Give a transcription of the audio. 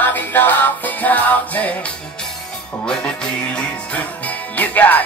Enough for counting. When the deal is good, you got.